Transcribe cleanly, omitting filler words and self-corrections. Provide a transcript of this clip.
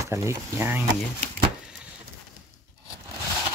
Yangi.